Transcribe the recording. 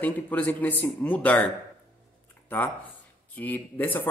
Atentem, por exemplo, nesse mudar, tá? Que dessa forma.